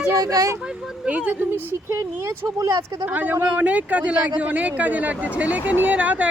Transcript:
জায়গায় এই যে তুমি শিখে নিয়েছো বলে আজকে দেখো আজ আমার অনেক কাজে লাগছে, অনেক কাজে লাগছে। ছেলেকে নিয়ে রাত।